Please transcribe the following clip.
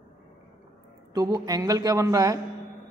तो वो एंगल क्या बन रहा है?